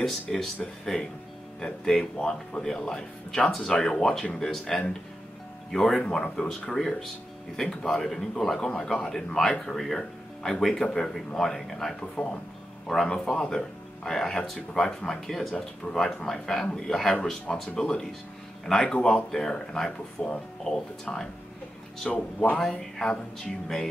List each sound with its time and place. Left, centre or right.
0.0 s speech: centre
1.6 s speech: centre
19.3 s speech: centre